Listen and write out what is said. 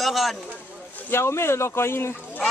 Ìyàwó mélòó lọkọ yín ní?